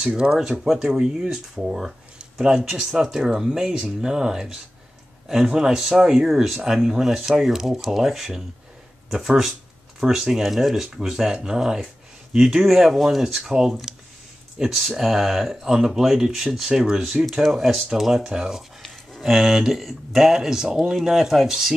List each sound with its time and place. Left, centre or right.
0.0 s speech: centre
0.4 s speech: centre
9.9 s speech: centre